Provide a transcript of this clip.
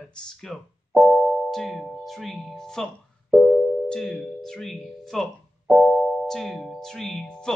Let's go. 2, 3, 4. 2, 3, 4. 2, 3, 4.